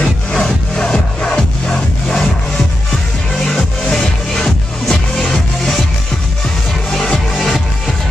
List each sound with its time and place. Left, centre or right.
0.0 s music: left
3.4 s music: centre
6.9 s music: centre
7.3 s music: centre